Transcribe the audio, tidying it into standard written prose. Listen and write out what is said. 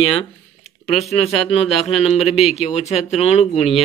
પ્રશ્ન 7નો દાખલા નંબર 2 કે ઓછા 3 ગુણ્યા.